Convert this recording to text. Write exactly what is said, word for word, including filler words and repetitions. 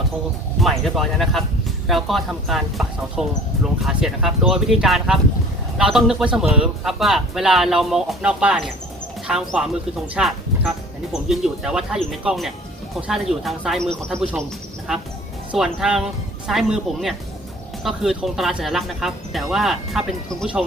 ธงใหม่เรียบร้อยแล้วนะครับ เราก็ทำการปักเสาธงลงขาเสียบนะครับ โดยวิธีการครับ เราต้องนึกไว้เสมอครับว่าเวลาเรามองออกนอกบ้านเนี่ยทางขวามือคือธงชาตินะครับอย่างที่ผมยืนอยู่แต่ว่าถ้าอยู่ในกล้องเนี่ยธงชาติจะอยู่ทางซ้ายมือของท่านผู้ชมนะครับ ส่วนทางซ้ายมือผมเนี่ย ก็คือธงตราสัญลักษณ์นะครับ แต่ว่าถ้าเป็นคุณผู้ชม